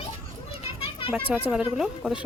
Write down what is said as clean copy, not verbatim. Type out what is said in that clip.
বাচ্চা বাচ্চা বাঁদরগুলো কত।